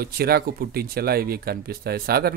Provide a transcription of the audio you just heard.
చిరాకు పుట్టించేలా ఇవి కనిపిస్తాయి. సాధారణ.